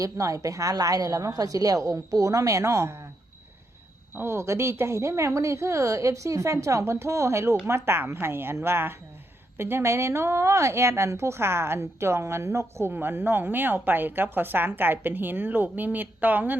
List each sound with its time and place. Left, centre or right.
0.0 s speech: right
4.1 s a woman's voice: right